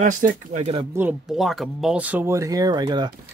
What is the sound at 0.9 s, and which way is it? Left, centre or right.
Speech, centre.